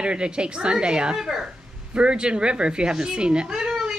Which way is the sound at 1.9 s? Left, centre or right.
Right.